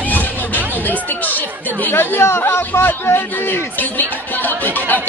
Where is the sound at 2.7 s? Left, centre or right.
Left.